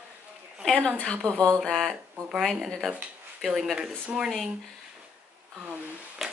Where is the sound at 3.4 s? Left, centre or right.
Centre.